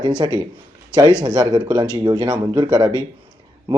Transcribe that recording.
साठी 40,000 घरकुलांची योजना मंजूर करावी.